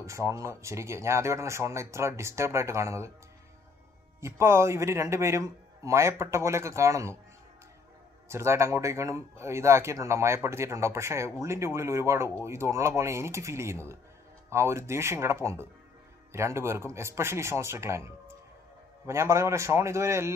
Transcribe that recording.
ഷോണിന് ശരിക്കും ഞാൻ ആദ്യമായിട്ടാണ് ഷോണിനെ ഇത്ര ഡിസ്റ്റർബ്ഡ് ആയിട്ട് കാണുന്നത്. ഇപ്പോൾ ഇവർ രണ്ടുപേരും മയപ്പെട്ട പോലെയൊക്കെ കാണുന്നു, ചെറുതായിട്ട് അങ്ങോട്ടും ഇങ്ങോട്ടും ഇതാക്കിയിട്ടുണ്ടോ, മയപ്പെടുത്തിയിട്ടുണ്ടോ. പക്ഷേ ഉള്ളിന്റെ ഉള്ളിൽ ഒരുപാട് ഇതുള്ള പോലെ എനിക്ക് ഫീൽ ചെയ്യുന്നത്. ആ ഒരു ദേഷ്യം കിടപ്പുണ്ട് രണ്ടുപേർക്കും, എസ്പെഷ്യലി ഷോൺ സ്ട്രിക്ലാൻഡിനും. അപ്പോൾ ഞാൻ പറഞ്ഞ പോലെ ഷോൺ ഇതുവരെ